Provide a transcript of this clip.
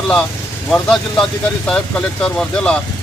वर्धा जिल्हाधिकारी साहेब, कलेक्टर वर्धेला.